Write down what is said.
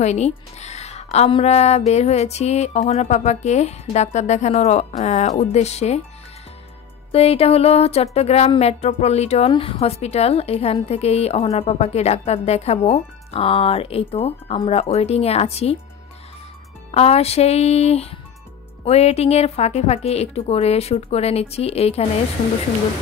হয়নি। আমরা বের হয়েছি অহনা পাপাকে ডাক্তার দেখানোর উদ্দেশ্যে। তো এইটা হলো চট্টগ্রাম মেট্রোপলিটন হসপিটাল, এখান থেকেই অহনার পাপাকে ডাক্তার দেখাবো। আর এই তো আমরা ওয়েটিংয়ে আছি, আর সেই ওয়েটিংয়ের ফাঁকে ফাঁকে একটু করে শ্যুট করে নিচ্ছি। এইখানে সুন্দর সুন্দর।